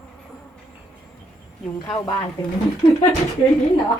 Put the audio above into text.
ยุงเข้าบ้านเต็ม คืนนี้เนาะ